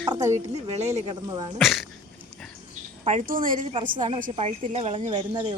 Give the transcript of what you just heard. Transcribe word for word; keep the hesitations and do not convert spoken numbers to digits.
അപ്പുറത്തെ വീട്ടിൽ വിളയിൽ കിടന്നതാണ്. പഴുത്തു എന്ന് കരുതി പറിച്ചതാണ്, പക്ഷെ പഴുത്തില്ല, വിളഞ്ഞ് വരുന്നതേ.